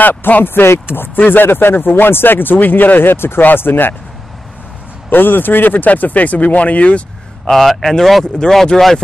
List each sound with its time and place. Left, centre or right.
0.4 s speech: left
5.1 s speech: left
7.4 s speech: centre